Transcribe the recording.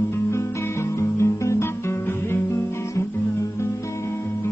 (no speech)